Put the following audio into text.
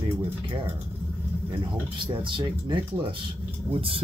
With care, in hopes that St. Nicholas would.